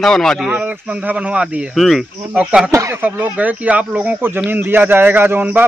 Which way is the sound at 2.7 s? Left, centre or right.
Right.